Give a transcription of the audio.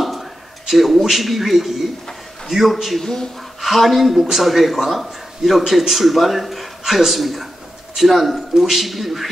제52회기 뉴욕지구 한인 목사회가 이렇게 출발하였습니다. 지난 51회.